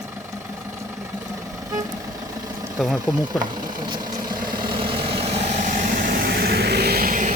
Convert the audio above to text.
Tong ko mukura.